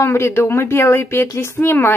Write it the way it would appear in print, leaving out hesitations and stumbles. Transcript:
Ряду мы белые петли снимаем.